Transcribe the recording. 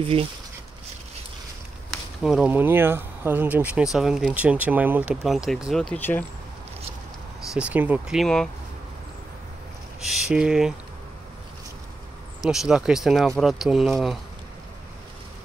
În România ajungem și noi să avem din ce în ce mai multe plante exotice. Se schimbă clima și nu știu dacă este neapărat un